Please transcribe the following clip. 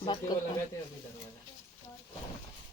बात कर। लगाते अभी दरवाजा।